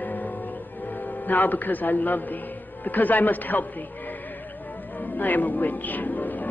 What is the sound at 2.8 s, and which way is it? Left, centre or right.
A man's voice, left.